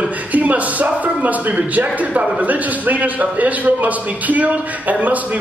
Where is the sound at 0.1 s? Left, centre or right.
Right.